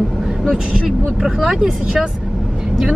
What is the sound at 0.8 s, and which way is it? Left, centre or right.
Speech, centre.